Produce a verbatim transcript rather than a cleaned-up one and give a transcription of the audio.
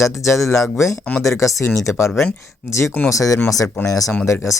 যাদের যাদের লাগবে আমাদের কাছ থেকে নিতে পারবেন। যে কোনো সাইজের মাছের পোনাই আছে আমাদের কাছে।